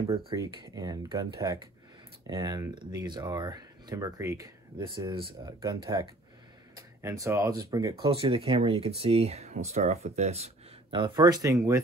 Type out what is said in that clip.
Timber Creek and GunTec, and these are Timber Creek. This is GunTec. And so I'll just bring it closer to the camera. You can see, we'll start off with this. Now, the first thing with